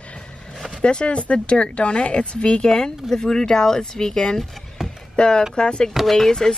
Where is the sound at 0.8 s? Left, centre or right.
Left.